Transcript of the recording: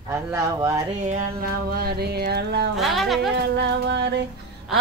Alabaré, alabaré, alabaré, alabaré.